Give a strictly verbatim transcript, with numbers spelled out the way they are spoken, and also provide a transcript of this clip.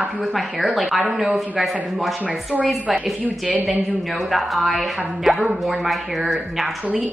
Happy with my hair. Like, I don't know if you guys have been watching my stories, but if you did, then you know that I have never worn my hair naturally.